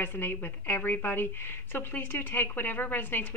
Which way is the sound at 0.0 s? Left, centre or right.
Left.